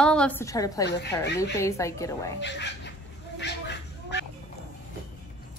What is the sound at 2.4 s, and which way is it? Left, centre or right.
Speech, left.